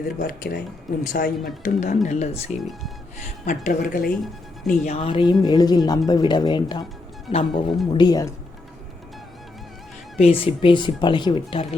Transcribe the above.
எதிர்பார்க்கிறாய்? உன் சாய் மட்டும்தான் நல்லது செய்வேன். மற்றவர்களை நீ யாரையும் எளிதில் நம்ப விட வேண்டாம், நம்பவும் முடியாது. பேசி பேசி பழகிவிட்டார்கள்.